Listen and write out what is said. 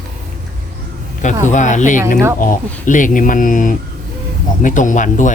ก็คือว่าเลขเนี่ยมันออกเลขนี่มัน ออกไม่ตรงวันด้วย